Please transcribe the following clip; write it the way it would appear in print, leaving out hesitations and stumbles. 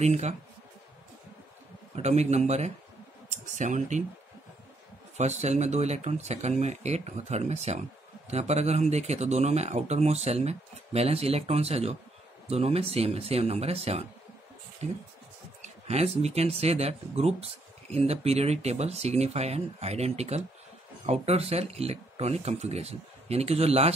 का atomic number है 17, first cell में 2 इलेक्ट्रॉन, सेकंड में 8 और थर्ड में 7। तो यहाँ पर अगर हम देखें तो दोनों में outer most shell में वैलेंस इलेक्ट्रॉन्स है जो दोनों में सेम है, सेम नंबर है 7। ठीक है। Hence we can say that groups in the periodic table signify an identical outer shell electronic configuration, यानी कि जो लास्ट